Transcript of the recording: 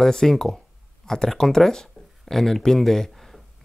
De 5 a 3,3 en el pin de